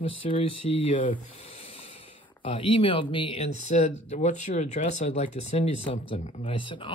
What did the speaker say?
Series. He emailed me and said, "What's your address? I'd like to send you something." And I said,